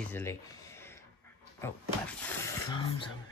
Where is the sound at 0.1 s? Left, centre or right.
Centre.